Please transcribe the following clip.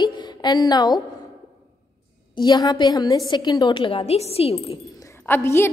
And now यहाँ पे हमने सेकंड डॉट लगा दी CU की। अब ये।